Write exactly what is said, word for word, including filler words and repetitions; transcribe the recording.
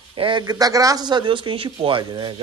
É, dá graças a Deus que a gente pode, né?